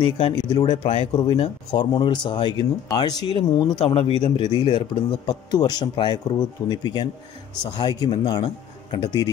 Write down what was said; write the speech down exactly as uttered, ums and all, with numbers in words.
നീക്കാൻ ഇതിലൂടെ പ്രായക്കുറവിന് ഹോർമോണുകൾ സഹായിക്കുന്നു. ആഴ്ചയിൽ മൂന്ന് തവണ വീതം രതിയിൽ ഏർപ്പെടുന്നത് പത്ത് വർഷം പ്രായക്കുറവ് തോന്നിപ്പിക്കാൻ സഹായിക്കുമെന്നാണ് കണ്ടെത്തിയിരിക്കുന്നത്.